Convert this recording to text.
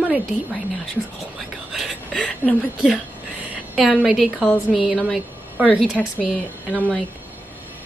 On a date right now. She was like, oh my god. And I'm like, yeah. And my date calls me and I'm like, or he texts me and I'm like,